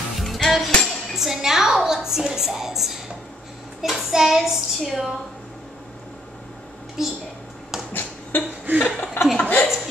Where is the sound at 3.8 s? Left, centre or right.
Centre.